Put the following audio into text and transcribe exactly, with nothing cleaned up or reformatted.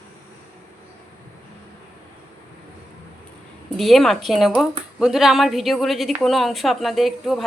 দিয়ে মাখিয়ে নেব। বন্ধুরা, আমার ভিডিওগুলো যদি কোনো অংশ আপনাদের একটু